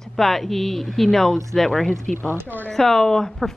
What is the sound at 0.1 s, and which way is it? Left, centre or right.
A woman's voice, centre.